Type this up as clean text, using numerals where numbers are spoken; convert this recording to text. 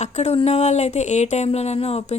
అక్కడ ఉన్న వాళ్ళైతే ఏ టైంలోనైనా ఓపెన్.